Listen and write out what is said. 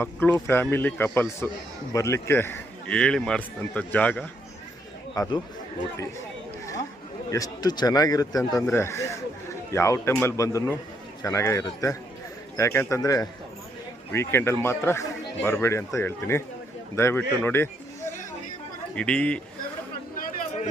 ಮಕ್ಕಳು, family, couples ಬರಲಿಕ್ಕೆ ಹೇಳಿ ಮಾಡಿಸಿದಂಥ ಜಾಗ ಅದು ಊಟಿ. ಎಷ್ಟು ಚೆನ್ನಾಗಿರುತ್ತೆ ಅಂತಂದರೆ ಯಾವ ಟೈಮಲ್ಲಿ ಬಂದ್ರೂ ಚೆನ್ನಾಗೇ ಇರುತ್ತೆ. ಯಾಕೆಂತಂದರೆ ವೀಕೆಂಡಲ್ಲಿ ಮಾತ್ರ ಬರಬೇಡಿ ಅಂತ ಹೇಳ್ತೀನಿ. ದಯವಿಟ್ಟು ನೋಡಿ, ಇಡೀ.